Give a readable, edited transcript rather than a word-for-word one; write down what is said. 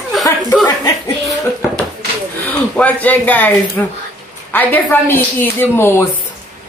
Watch it, guys. I guess I me eat the most.